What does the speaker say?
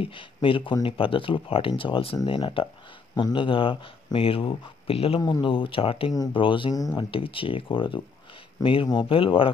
మీరు కొన్ని పద్ధతులు పాటించవలసిందేనట. ముందుగా మీరు పిల్లల ముందు చాటింగ్, బ్రౌజింగ్ వంటివి చేయకూడదు. మీరు మొబైల్ వాడ.